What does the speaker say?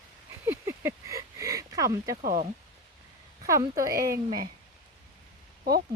ขำเจ้าของ ขำตัวเองแหม 6